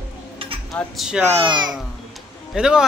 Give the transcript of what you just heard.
अच्छा, ये देखो।